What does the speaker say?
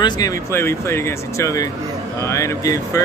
First game we played against each other. I ended up getting first.